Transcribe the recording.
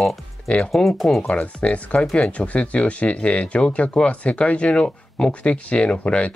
香港からですね、スカイピアに直接利用し、乗客は世界中の目的地へのフライト。